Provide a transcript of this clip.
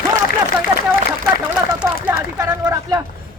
जो आपल्या संघटनेवर ठपका ठेवला जातो, आपल्या अधिकाऱ्यांवर, आपल्या.